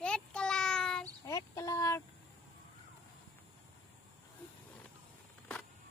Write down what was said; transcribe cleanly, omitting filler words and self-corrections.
Red color. Red color.